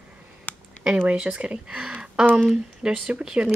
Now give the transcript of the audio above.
Anyways, just kidding. They're super cute.